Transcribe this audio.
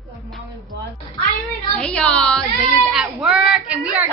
Hey y'all, Zay is at work and we are.